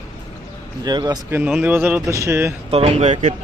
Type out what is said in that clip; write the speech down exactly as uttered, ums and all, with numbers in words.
যাই হোক, আজকে নন্দীবাজার উদ্দেশ্যে তরঙ্গ একের।